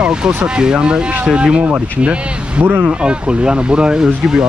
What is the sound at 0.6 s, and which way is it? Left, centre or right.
Speech, centre.